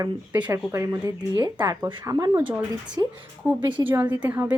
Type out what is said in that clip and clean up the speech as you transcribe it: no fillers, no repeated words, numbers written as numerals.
Pressure কুকারের মধ্যে দিয়ে তারপর সামান্য জল দিচ্ছি, খুব বেশি জল দিতে হবে।